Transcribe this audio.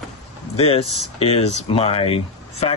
This is my